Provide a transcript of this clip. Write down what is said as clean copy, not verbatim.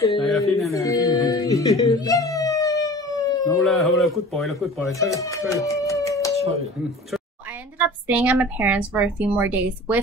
係啊，邊啊邊。好啦好啦，good boy 啦，good boy，吹吹吹，嗯吹。 I ended up staying at my parents' for a few more days with